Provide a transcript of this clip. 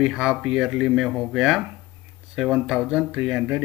Half yearly में हो गया 7,300।